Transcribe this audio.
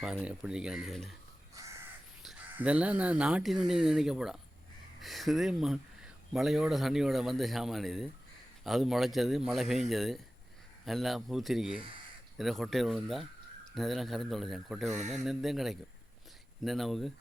பாருங்கள் எப்படி இருக்கான்னு சொல்லி. இதெல்லாம் நான் நாட்டினுடைய நினைக்கப்படும். இது மழையோட தண்ணியோட வந்த சாமான் இது. அது முளைச்சது, மழை பெஞ்சது, நல்லா பூத்திருக்கு. இதில் கொட்டையில் விழுந்தால் நான் இதெல்லாம் கறந்து உழைச்சேன். கொட்டையில் விழுந்தால் நெந்தையும் கிடைக்கும். இன்னும் நமக்கு.